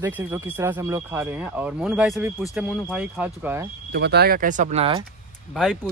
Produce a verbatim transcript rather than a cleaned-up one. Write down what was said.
देख सकते हो किस तरह से हम लोग खा रहे हैं। और मोनू भाई से भी पूछते हैं, मोनू भाई खा चुका है तो बताएगा कैसा बना है। भाई।